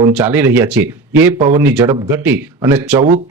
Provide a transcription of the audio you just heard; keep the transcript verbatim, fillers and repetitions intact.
ચાલી રહ્યા છે એ પવનની ઝડપ ઘટી અને ચૌદ.